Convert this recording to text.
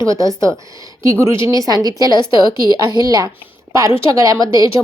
आठवत असतं की गुरुजींनी सांगितलेलं असतं की अहिल्या पारूच्या गळ्यामध्ये.